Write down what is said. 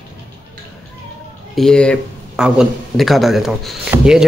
ये आपको दिखाता देता हूँ। ये जो।